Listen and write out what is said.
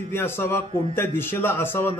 असावा, कोणत्या दिशेला असावा.